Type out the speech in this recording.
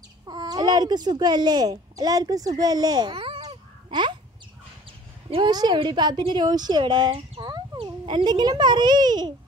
എല്ലാവർക്കും സുഖമല്ലേ? എല്ലാവർക്കും സുഖമല്ലേ? രോഷി എവിടെ? പാപ്പിന്റെ രോഷി എവിടെ? എന്തെങ്കിലും പറയ്.